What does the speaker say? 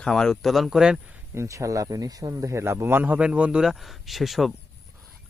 খামারে উত্তোলন করেন, ইনশাল্লাহ আপনি নিঃসন্দেহে লাভবান হবেন বন্ধুরা। সেসব।